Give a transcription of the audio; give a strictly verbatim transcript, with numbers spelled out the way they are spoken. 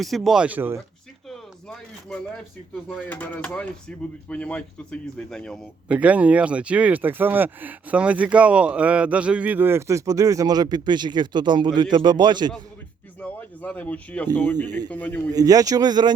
Всі бачили. Так, всі, хто знають мене, всі, хто знає Березань, всі будуть розуміти, хто це їздить на ньому. Та, звісно, чуєш, так саме, саме цікаво, е, навіть в відео, як хтось подивиться, може, підписчики, хто там будуть тебе бачити. Зразу будуть впізнавати і знати, бо чий автомобіль і хто на ньому їздить. Я чогось раніше.